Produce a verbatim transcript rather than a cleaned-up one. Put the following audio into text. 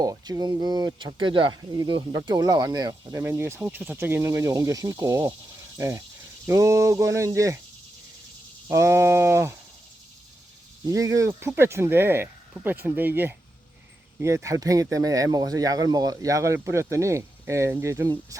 지금 그 적개자 여기도 몇 개 올라왔네요. 그다음에 이제 상추 저쪽에 있는 거 이제 옮겨 심고, 예, 요거는 이제 어 이게 그 풋배추인데, 풋배추인데 이게 이게 달팽이 때문에 애 먹어서 약을 먹어 약을 뿌렸더니, 예, 이제 좀.